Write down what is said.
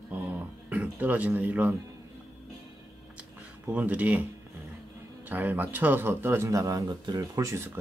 떨어지는 이런 부분들이 잘 맞춰서 떨어진다는 것들을 볼 수 있을 거예요.